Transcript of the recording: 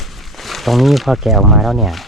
ตรงนี้พอแกะออกมาแล้วเนี่ย